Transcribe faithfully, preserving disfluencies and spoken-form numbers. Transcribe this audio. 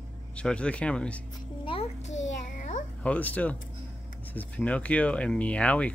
Show it to the camera. Let me see. Pinocchio. Hold it still. It says Pinocchio and Meowie.